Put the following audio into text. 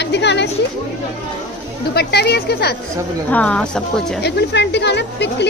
दिखाना इसकी, दुपट्टा भी है इसके साथ। सब। हाँ, सब कुछ है। एक मिनट, फ्रंट दिखाना, पिक।